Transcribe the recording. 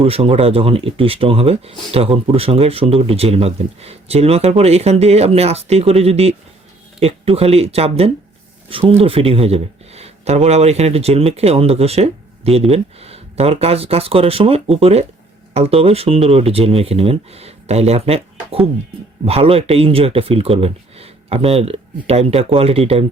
পুরুষাঙ্গটা যখন একটু স্ট্রং হবে তখন পুরুষাঙ্গের সুন্দর একটু জেল মাখবেন। জেল মাখার পরে এখান দিয়ে আপনি আস্তে করে যদি একটু খালি চাপ দেন, সুন্দর ফিটিং হয়ে যাবে। তারপর আবার এখানে একটু জেল মেখে অন্ধকাশে দিয়ে দিবেন। তারপর কাজ কাজ করার সময় উপরে আলতোভাবে সুন্দর একটু জেল মেখে নেবেন। তাইলে আপনি খুব ভালো একটা এনজয় একটা ফিল করবেন। আপনার টাইমটা, কোয়ালিটি টাইম।